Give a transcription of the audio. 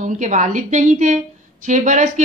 उनके वालिद नहीं थे। 6 बरस के।